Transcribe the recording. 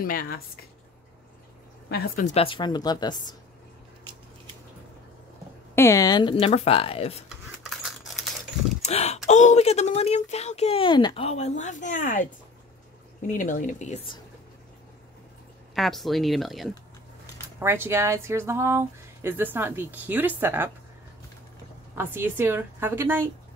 Mask. My husband's best friend would love this. And number 5. Oh, we got the Millennium Falcon. Oh, I love that. We need a million of these. Absolutely need a million. All right, you guys, here's the haul. Is this not the cutest setup? I'll see you soon. Have a good night.